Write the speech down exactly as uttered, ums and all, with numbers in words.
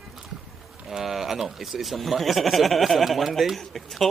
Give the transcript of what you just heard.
Uh, I know it's it's a it's, it's a, it's a Monday.